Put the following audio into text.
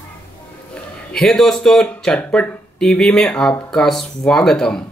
हे दोस्तों, चटपट टीवी में आपका स्वागतम।